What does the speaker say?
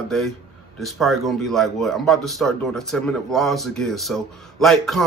Day. This probably gonna be like what? I'm about to start doing the 10-minute vlogs again. So like, comment.